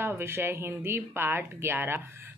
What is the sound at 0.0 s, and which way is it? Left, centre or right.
A woman's voice, right.